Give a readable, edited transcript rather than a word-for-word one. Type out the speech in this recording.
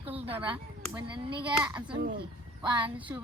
ধরা বোনের নিগা আনছুন কি পান।